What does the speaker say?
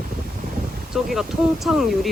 저기가 통창유리.